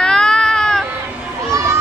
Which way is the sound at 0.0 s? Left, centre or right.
Centre.